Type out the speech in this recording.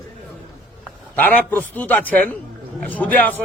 তারা প্রস্তুত আছেন সুদে আসলে।